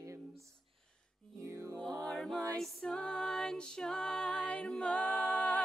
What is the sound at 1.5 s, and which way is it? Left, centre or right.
Music, right.